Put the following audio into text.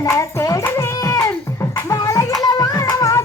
தேடுவேன். வாழையில வாழ.